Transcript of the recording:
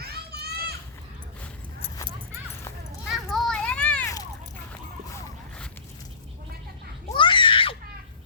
มาโหยแล้วนะ ว้าย